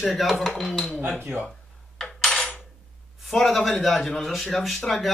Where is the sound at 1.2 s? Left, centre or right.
Right.